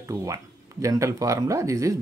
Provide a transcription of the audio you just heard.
To 1. General formula, this is.